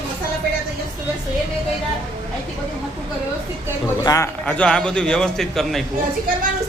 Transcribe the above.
મસાલા પડ્યા તો યસ્તુ વ્યસ્ત એ મેં કર્યા. અહીંથી બધું હરખું વ્યવસ્થિત કર્યું. બરોબર. આ જો આ બધું વ્યવસ્થિત કરી નાખ્યું. હજી કરવાનું.